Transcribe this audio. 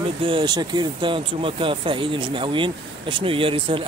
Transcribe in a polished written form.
محمد شاكير، أنتم كفاعلين جمعويين، شنو هي الرسالة؟